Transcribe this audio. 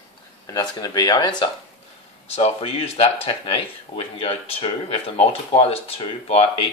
And that's going to be our answer. So if we use that technique, we can go 2. We have to multiply this 2 by each.